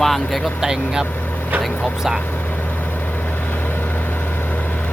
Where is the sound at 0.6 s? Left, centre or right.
Centre.